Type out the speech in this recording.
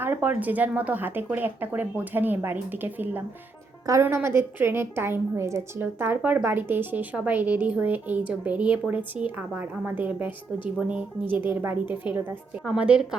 তারপর যে যার মতো হাতে করে একটা করে বোঝা নিয়ে বাড়ির দিকে ফিরলাম, কারণ আমাদের ট্রেনের টাইম হয়ে যাচ্ছিলো। তারপর বাড়িতে এসে সবাই রেডি হয়ে এই যে বেরিয়ে পড়েছি আবার আমাদের ব্যস্ত জীবনে নিজেদের বাড়িতে ফেরত আসতে। আমাদের।